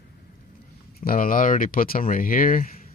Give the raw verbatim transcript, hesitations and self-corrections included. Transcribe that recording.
Not a lot, I already put some right here.